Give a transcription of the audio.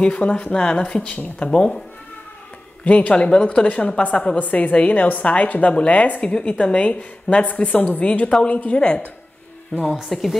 Borrifo na fitinha, tá bom? Gente, ó, lembrando que eu tô deixando passar pra vocês aí, né, o site da Burlesque, viu? E também na descrição do vídeo tá o link direto. Nossa, que